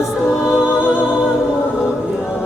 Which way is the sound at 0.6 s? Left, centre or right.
Right.